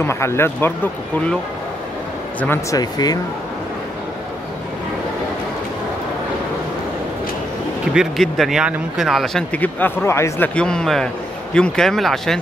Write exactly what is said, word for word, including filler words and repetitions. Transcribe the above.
محلات برضك، وكله زي ما أنتم شايفين كبير جدا، يعني ممكن علشان تجيب اخره عايز لك يوم يوم كامل عشان.